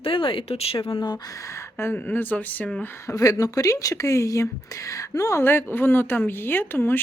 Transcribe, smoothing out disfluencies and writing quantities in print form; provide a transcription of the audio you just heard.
І тут ще воно не зовсім видно корінчики її. Ну, але воно там є, тому